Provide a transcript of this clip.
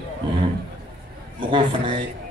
Mɔgɔw fana ye.